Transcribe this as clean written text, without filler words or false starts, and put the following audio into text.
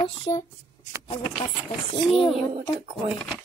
А запас спасения вот такой.